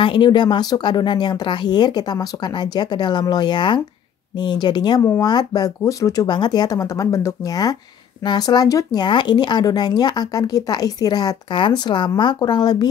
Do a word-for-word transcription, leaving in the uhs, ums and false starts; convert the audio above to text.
Nah, ini udah masuk adonan yang terakhir, kita masukkan aja ke dalam loyang. Nih, jadinya muat, bagus, lucu banget ya teman-teman bentuknya. Nah, selanjutnya ini adonannya akan kita istirahatkan selama kurang lebih